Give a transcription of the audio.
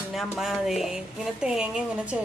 പിന്നെ അമ്മ അതേ ഇങ്ങനെ തേങ്ങ ഇങ്ങനെ.